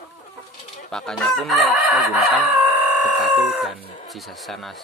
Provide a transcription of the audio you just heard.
Pakannya pun menggunakan bekatul dan sisa-sisa nasi.